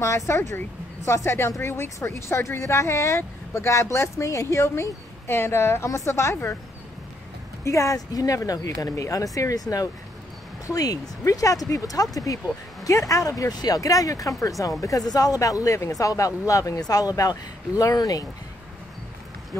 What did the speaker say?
My surgery. So I sat down 3 weeks for each surgery that I had, but God blessed me and healed me, and I'm a survivor. You guys, you never know who you're going to meet. On a serious note, please reach out to people, talk to people, get out of your shell, get out of your comfort zone, because it's all about living, it's all about loving, it's all about learning.